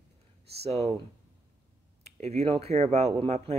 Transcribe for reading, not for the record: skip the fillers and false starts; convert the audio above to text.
So if you don't care about what my